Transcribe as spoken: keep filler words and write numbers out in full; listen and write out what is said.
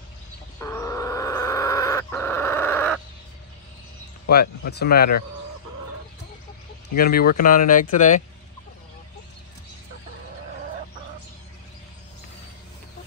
What? What's the matter? You gonna be working on an egg today?